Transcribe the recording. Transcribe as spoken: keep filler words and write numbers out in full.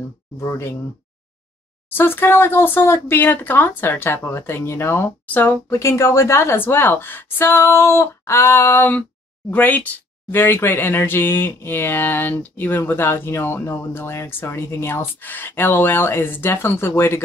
Rooting. So it's kind of like also like being at the concert type of a thing, you know? So we can go with that as well. So, um, great, very great energy. And even without, you know, knowing the lyrics or anything else, L O L is definitely the way to go.